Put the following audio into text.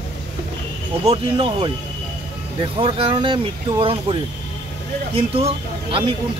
অৱতীৰ্ণ হৈ দেশৰ কাৰণে মৃত্যুবৰণ কৰিল, কিন্তু আমি কোন।